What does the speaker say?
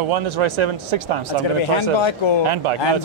Won this race 6 times. So I'm going to be handbike or handbike? No, it's